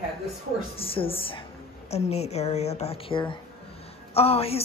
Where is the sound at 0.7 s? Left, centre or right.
Centre.